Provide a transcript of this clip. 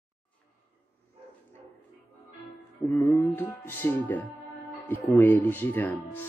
O mundo gira e com ele giramos.